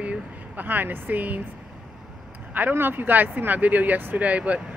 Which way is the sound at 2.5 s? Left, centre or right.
Right.